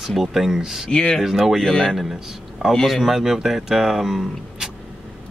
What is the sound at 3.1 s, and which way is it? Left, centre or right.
Speech, centre.